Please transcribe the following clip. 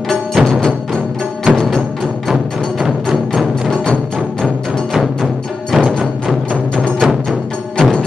(no speech)